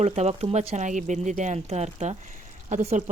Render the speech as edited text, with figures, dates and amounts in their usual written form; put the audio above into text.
ಅವಾಗ ತುಂಬ ಚೆನ್ನಾಗಿ ಬೆಂದಿದೆ ಅಂತ ಅರ್ಥ. ಅದು ಸ್ವಲ್ಪ.